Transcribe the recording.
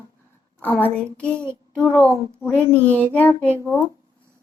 আমাদেরকে একটু রংপুরে নিয়ে যাবে গো?